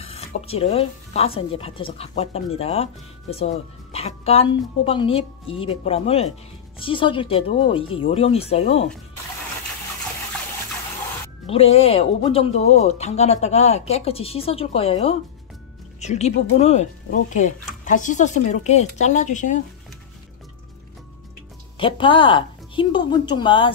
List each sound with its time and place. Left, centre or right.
0.0 s speech: centre
11.4 s speech: centre
21.7 s a woman's voice: centre